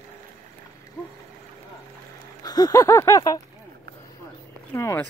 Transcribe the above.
Oh, it's